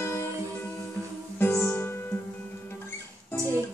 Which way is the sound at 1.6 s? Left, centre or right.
Left.